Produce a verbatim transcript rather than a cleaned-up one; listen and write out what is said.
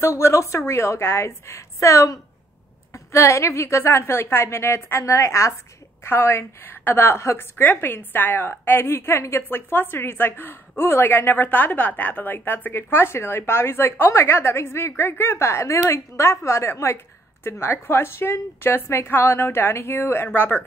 A little surreal, guys. So the interview goes on for like five minutes, and then I ask Colin about Hook's grandpaing style, and he kind of gets like flustered. He's like, ooh, like I never thought about that, but like that's a good question. And like Bobby's like, oh my god, that makes me a great grandpa. And they like laugh about it. I'm like, did my question just make Colin O'Donoghue and Robert